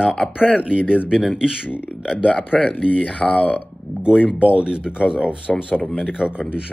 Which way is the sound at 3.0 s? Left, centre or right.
Left.